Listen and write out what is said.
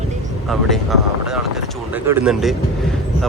അവിടെ ആൾക്കാർ ചൂണ്ടൊക്കെ ഇടുന്നുണ്ട്.